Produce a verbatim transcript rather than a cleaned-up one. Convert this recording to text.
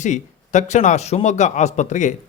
ತಕ್ಷಣ ಶಿವಮೊಗ್ಗ ಆಸ್ಪತ್ರೆಗೆ.